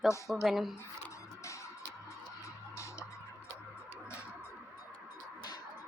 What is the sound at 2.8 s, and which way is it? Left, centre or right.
Music, left.